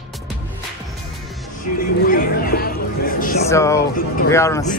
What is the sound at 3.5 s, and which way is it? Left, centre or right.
Music, centre.